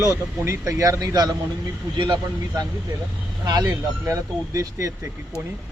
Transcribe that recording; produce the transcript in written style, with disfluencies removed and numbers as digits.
होतं, कोणी तयार नाही झालं, म्हणून मी पूजेला पण मी सांगितलेलं, पण आलेलं आपल्याला तो उद्देश तेच आहे की कोणी.